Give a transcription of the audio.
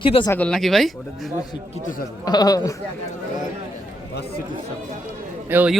শিক্ষিত ছাগল নাকি ভাই? ওটা দিকে শিক্ষিত ছাগল। ও। ভার্সিটির ছাগল। ও।